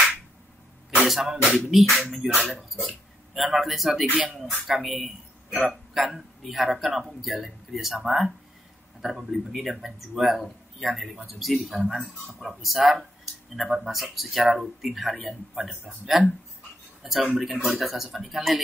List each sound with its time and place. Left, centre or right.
1.0 s speech: centre
4.1 s speech: right
4.4 s a man's voice: centre
17.0 s speech: centre